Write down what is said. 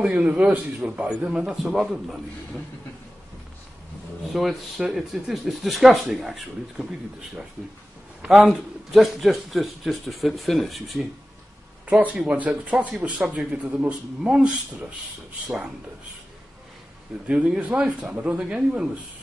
The universities will buy them, and that's a lot of money, you know. So it's disgusting, actually. It's completely disgusting. And just to finish, you see, Trotsky once said, Trotsky was subjected to the most monstrous slanders during his lifetime. I don't think anyone was.